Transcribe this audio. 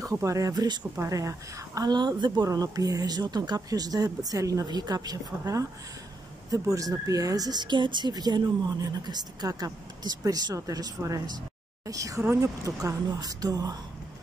Έχω παρέα, βρίσκω παρέα, αλλά δεν μπορώ να πιέζω. Όταν κάποιος δεν θέλει να βγει κάποια φορά, δεν μπορείς να πιέζεις και έτσι βγαίνω μόνη αναγκαστικά τις περισσότερες φορές. Έχει χρόνια που το κάνω αυτό.